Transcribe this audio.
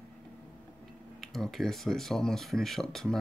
Okay, so it's almost finished up to my